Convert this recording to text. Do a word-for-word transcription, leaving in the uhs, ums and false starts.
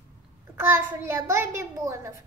Кашу для бэби-бонов.